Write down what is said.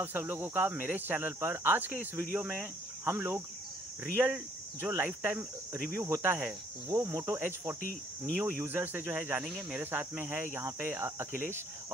आप सब लोगों का मेरे इस चैनल पर। आज के इस वीडियो में हम लोग रियल जो life time review होता है वो Moto Edge 40 Neo user से जो है जानेंगे। मेरे साथ में है यहाँ पे अखिलेश।